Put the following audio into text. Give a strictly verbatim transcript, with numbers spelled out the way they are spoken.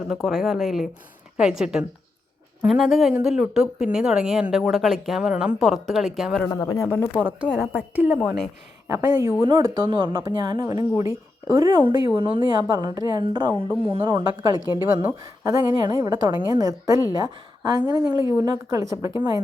കുറേ കാലമായില്ലേ കഴിച്ചിട്ട്. അങ്ങനെ അത് കഴിഞ്ഞത് ലുട്ടു പിന്നെ തുടങ്ങി എന്റെ കൂടെ കളിക്കാൻ വരണം, പുറത്ത് കളിക്കാൻ വരണം എന്ന്. അപ്പോൾ ഞാൻ പറഞ്ഞു പുറത്ത് വരാൻ പറ്റില്ല മോനെ, അപ്പോൾ you know എടുത്തോന്ന് പറഞ്ഞു. അപ്പോൾ ഞാനും അവനും കൂടി ഒരു round you know എന്ന് ഞാൻ പറഞ്ഞിട്ട് രണ്ട് റൗണ്ടും മൂന്ന് റൗണ്ടൊക്കെ കളിക്കേണ്ടി വന്നു. അതങ്ങനെയാണ് ഇവിടെ തുടങ്ങിയ നിർത്തലില്ല. അങ്ങനെ ഞങ്ങൾ you know ഒക്കെ കളിച്ചപ്പോഴേക്കും.